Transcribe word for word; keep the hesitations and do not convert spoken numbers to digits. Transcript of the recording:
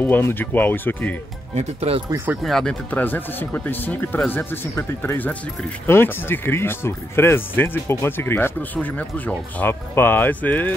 O ano de qual isso aqui? Entre, foi cunhado entre trezentos e cinquenta e cinco e trezentos e cinquenta e três antes de Cristo. Antes de Cristo? Antes de Cristo. trezentos e pouco antes de Cristo. Na época do surgimento dos jogos. Rapaz, você